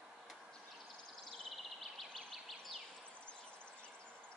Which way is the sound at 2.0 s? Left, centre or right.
Centre.